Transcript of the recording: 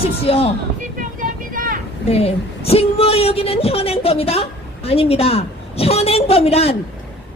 십시오. 네. 직무유기는 현행범이다? 아닙니다. 현행범이란.